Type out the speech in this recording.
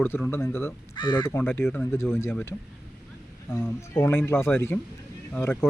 കൊടുത്തിട്ടുണ്ട്. നിങ്ങൾക്കത് അതിലോട്ട് കോൺടാക്ട് ചെയ്തിട്ട് നിങ്ങൾക്ക് ജോയിൻ ചെയ്യാൻ പറ്റും. ഓൺലൈൻ ക്ലാസ് ആയിരിക്കും. റെക്കോർഡ്.